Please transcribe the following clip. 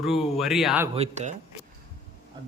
3:30 ಆಗಿ ಹೋಯ್ತು.